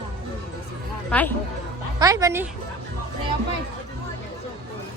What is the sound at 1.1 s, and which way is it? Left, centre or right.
Speech, centre.